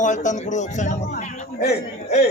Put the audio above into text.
ತಂದು ಕುಡಿದು.